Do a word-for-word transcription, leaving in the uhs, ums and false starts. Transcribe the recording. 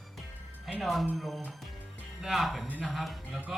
ให้นอนลง ราบแบบนี้นะครับ แล้วก็